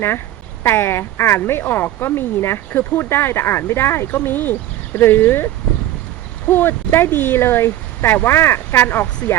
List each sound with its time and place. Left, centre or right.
0.6 s speech: left
6.5 s speech: left